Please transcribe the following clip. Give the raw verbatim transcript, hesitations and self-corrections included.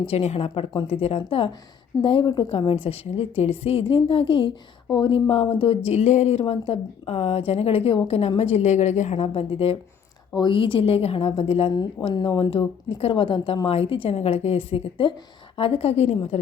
ಪಿಂಚಣಿ ಹಣ ಪಡ್ಕೊತಿದ್ದೀರಾ ಅಂತ ದಯವಿಟ್ಟು ಕಮೆಂಟ್ ಸೆಕ್ಷನಲ್ಲಿ ತಿಳಿಸಿ. ಇದರಿಂದಾಗಿ ಓ ನಿಮ್ಮ ಒಂದು ಜಿಲ್ಲೆಯಲ್ಲಿರುವಂಥ ಜನಗಳಿಗೆ, ಓಕೆ, ನಮ್ಮ ಜಿಲ್ಲೆಗಳಿಗೆ ಹಣ ಬಂದಿದೆ, ಓ ಈ ಜಿಲ್ಲೆಗೆ ಹಣ ಬಂದಿಲ್ಲ ಅನ್ನೋ ಒಂದು ನಿಖರವಾದಂಥ ಮಾಹಿತಿ ಜನಗಳಿಗೆ ಸಿಗುತ್ತೆ. ಅದಕ್ಕಾಗಿ ನಿಮ್ಮ ಹತ್ರ.